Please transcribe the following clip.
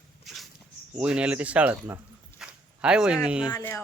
वहिनी आले ते शाळेत ना. हाय वहिनी.